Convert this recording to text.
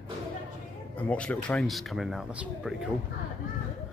And watch little trains come in and out. That's pretty cool.